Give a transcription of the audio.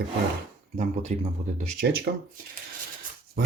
Тепер нам потрібна буде дощечка.